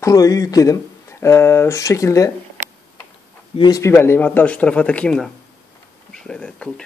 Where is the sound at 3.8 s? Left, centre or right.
Left.